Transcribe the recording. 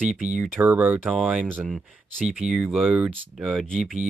CPU turbo times and CPU loads, GPU.